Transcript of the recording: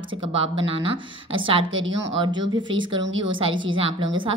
से कबाब बनाना स्टार्ट कर रही हूँ और जो भी फ्रीज़ करूँगी वो सारी चीज़ें आप लोगों के साथ।